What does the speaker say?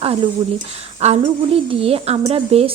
আলুগুলি দিয়ে আমরা বেশ।